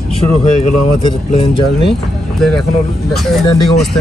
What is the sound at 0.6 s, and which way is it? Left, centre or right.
Speech, centre.